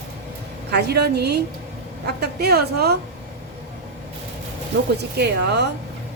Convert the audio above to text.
가지런히 딱딱 떼어서 놓고 찔게요.